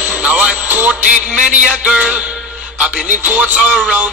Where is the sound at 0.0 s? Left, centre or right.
Right.